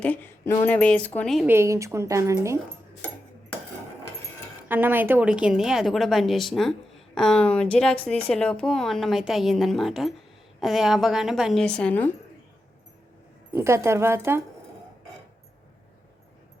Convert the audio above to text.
నూనె వేసుకొని వేగించుకుంటానండి. అన్నం అయితే ఉడికింది, అది కూడా బంద్ చేసిన. జిరాక్స్ తీసేలోపు అన్నం అయితే అయ్యిందనమాట. అది అవ్వగానే బంద్ చేశాను. ఇంకా తర్వాత.